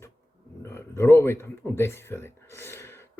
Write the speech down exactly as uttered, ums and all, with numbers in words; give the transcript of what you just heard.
Здоровий, там, ну, десять хвилин.